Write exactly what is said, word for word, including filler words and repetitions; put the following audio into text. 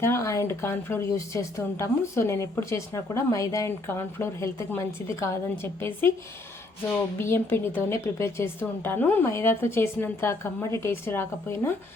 And cornflour use చేస్తూ ఉంటాము. So నేను ఎప్పుడు చేసినా కూడా మైదా అండ్ కార్న్ఫ్లోర్ హెల్త్కి మంచిది కాదని చెప్పేసి సో బియ్యం పిండితోనే ప్రిపేర్ చేస్తూ ఉంటాను. మైదాతో చేసినంత కమ్మటి టేస్ట్ రాకపోయినా.